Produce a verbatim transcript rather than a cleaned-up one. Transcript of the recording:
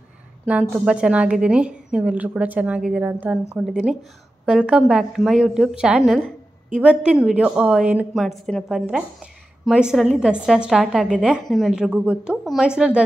ನಾನು ತುಂಬ ಚೆನ್ನಾಗಿದ್ದೀನಿ, ನೀವೆಲ್ಲರೂ ಕೂಡ ಚೆನ್ನಾಗಿದ್ದೀರಾ ಅಂತ ಅಂದ್ಕೊಂಡಿದ್ದೀನಿ. Welcome back to my YouTube channel. ಇವತ್ತಿನ ವಿಡಿಯೋ ಏನಕ್ಕೆ ಮಾಡ್ತಿದ್ದೀನಪ್ಪ ಅಂದರೆ, ಮೈಸೂರಲ್ಲಿ ದಸರಾ ಸ್ಟಾರ್ಟ್ ಆಗಿದೆ, ನಿಮ್ಮೆಲ್ರಿಗೂ ಗೊತ್ತು. ಮೈಸೂರಲ್ಲಿ.